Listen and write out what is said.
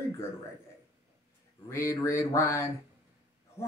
Good reggae. Red, red wine.